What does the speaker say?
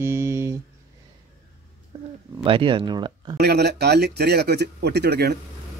വരി അറിഞ്ഞൂടാ. നമ്മൾ കാണുന്ന പോലെ കാലിൽ ചെറിയ കക്ക വെച്ച് ഒട്ടിച്ചു കൊടുക്കുകയാണ്.